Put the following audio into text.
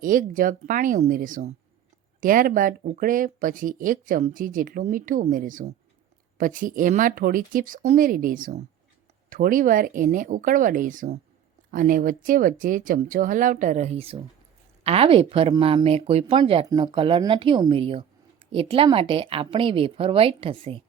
એક જગ પાણી ઉમેરીશું. ત્યારબાદ ઉકળે પછી એક ચમચી જેટલું મીઠું ઉમેરીશું. પછી એમાં થોડી ચિપ્સ ઉમેરી દઈશું. થોડીવાર એને ઉકળવા દઈશું અને વચ્ચે વચ્ચે ચમચો હલાવતા રહીશું. આ વેફરમાં મેં કોઈપણ જાતનો કલર નથી ઉમેર્યો, એટલા માટે આપણી વેફર વ્હાઈટ થશે.